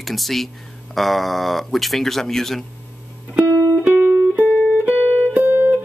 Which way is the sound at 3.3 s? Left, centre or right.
Right.